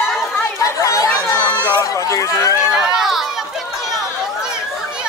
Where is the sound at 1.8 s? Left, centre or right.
Left.